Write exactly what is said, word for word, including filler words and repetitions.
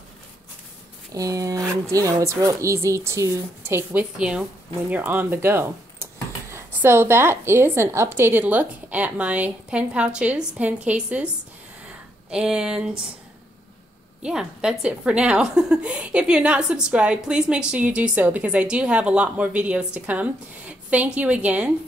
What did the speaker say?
And, you know, it's real easy to take with you when you're on the go. So that is an updated look at my pen pouches, pen cases, and yeah, that's it for now. If you're not subscribed, please make sure you do so because I do have a lot more videos to come. Thank you again.